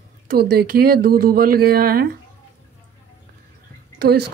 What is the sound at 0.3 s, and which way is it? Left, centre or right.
Speech, right.